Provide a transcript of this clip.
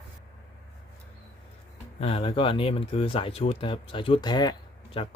แล้วก็อันนี้มันคือสายชุดนะครับ สายชุดแท้จาก